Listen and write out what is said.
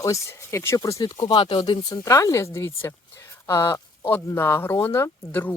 Ось, якщо прослідкувати один центральний, ось дивіться, одна грона, друга.